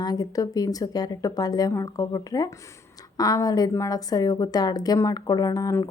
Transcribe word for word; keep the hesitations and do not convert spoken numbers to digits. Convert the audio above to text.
ಚೆನ್ನಾಗಿತ್ತು. Beans carrot ಪಲ್ಯ ಮಾಡ್ಕೊಬಿಟ್ರೆ ಆಮೇಲೆ ಇದು ಮಾಡೋಕ್ಕೆ ಸರಿ ಹೋಗುತ್ತೆ. ಅಡುಗೆ ಮಾಡ್ಕೊಳ್ಳೋಣ.